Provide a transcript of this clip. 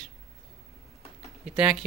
E tem aqui.